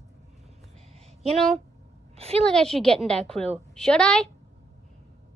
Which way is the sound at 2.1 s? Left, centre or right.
Right.